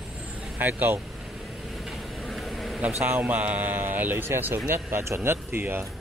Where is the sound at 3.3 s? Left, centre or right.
Right.